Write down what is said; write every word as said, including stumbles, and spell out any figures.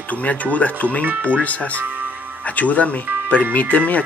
Tú me ayudas, tú me impulsas. Ayúdame, permíteme.